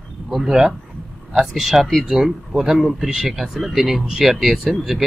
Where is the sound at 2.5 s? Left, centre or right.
Centre.